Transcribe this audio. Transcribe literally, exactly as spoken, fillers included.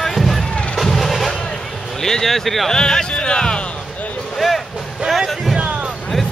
बोलिए जय श्री राम। जय श्री राम।